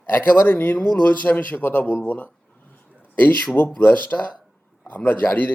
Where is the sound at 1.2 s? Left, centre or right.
Left.